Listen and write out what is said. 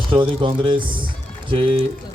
राष्ट्रवादी काँग्रेसचे.